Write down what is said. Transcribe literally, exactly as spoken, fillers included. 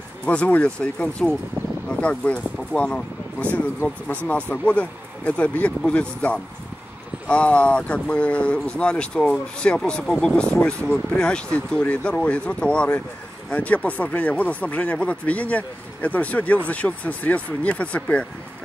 Возводится, и к концу, как бы по плану две тысячи восемнадцатого года этот объект будет сдан. А как мы узнали, что все вопросы по благоустройству, прилегающей территории, дороги, тротуары, теплоснабжение, водоснабжение, водоотведение, это все делается за счет средств не эф цэ пэ.